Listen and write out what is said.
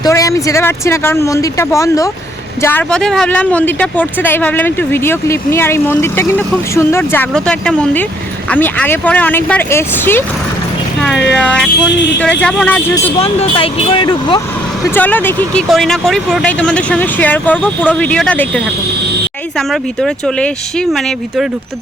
ভিতরে আমি যেতে পারছি না কারণ মন্দিরটা বন্ধ। যাওয়ার পথে ভাবলাম মন্দিরটা পড়ছে, তাই ভাবলাম একটু ভিডিও ক্লিপ নিই। আর এই মন্দিরটা কিন্তু খুব সুন্দর জাগ্রত একটা মন্দির। আমি আগে পরে অনেকবার এসছি, আর এখন ভিতরে যাব না যেহেতু বন্ধ, তাই কি করে ঢুকবো। তো চলো দেখি কি করি না করি, পুরোটাই তোমাদের সঙ্গে শেয়ার করব, পুরো ভিডিওটা দেখতে থাকো। গাইস আমরা ভিতরে চলে এসেছি, মানে ভিতরে ঢুকতে।